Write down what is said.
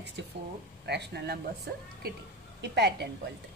Next 4 rational numbers കിട്ടി, ഈ pattern പോലത്തെ.